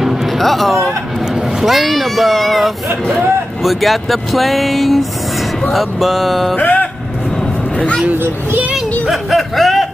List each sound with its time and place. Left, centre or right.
0.0 s music: centre
1.3 s speech: centre
6.5 s vehicle: left
8.1 s speech: right
9.0 s speech: centre